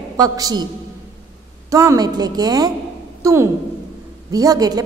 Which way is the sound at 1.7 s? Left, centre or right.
Centre.